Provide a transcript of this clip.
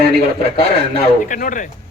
ಜ್ಞಾನಿಗಳ ಪ್ರಕಾರ ನಾವು. ನೋಡ್ರಿ.